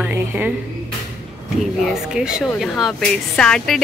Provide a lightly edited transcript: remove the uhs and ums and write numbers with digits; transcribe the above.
आए हैं TVS के शो। यहाँ पे सैटरडे।